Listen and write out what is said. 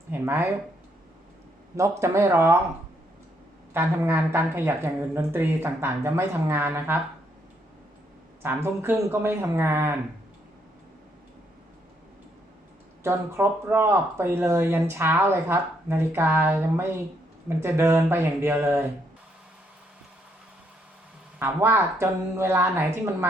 เห็นไหม นกจะไม่ร้อง การทำงานการขยับอย่างอื่นดนตรีต่างๆ จะไม่ทำงานนะครับ3 ทุ่มครึ่งก็ไม่ทำงาน จนครบรอบไปเลยยันเช้าเลยครับ นาฬิกายังไม่มันจะเดินไปอย่างเดียวเลย ถามว่าจนเวลาไหนที่มันมา